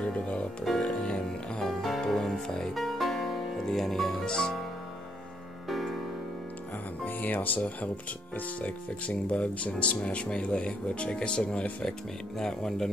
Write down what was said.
Developer in Balloon Fight for the NES. He also helped with like fixing bugs in Smash Melee, which I guess didn't really affect me. That one didn't.